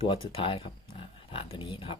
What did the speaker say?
ตัวสุดท้ายครับฐานตัวนี้นะครับ